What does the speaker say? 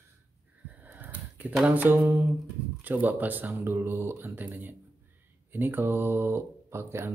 Kita langsung coba pasang dulu antenanya. Ini kalau pakai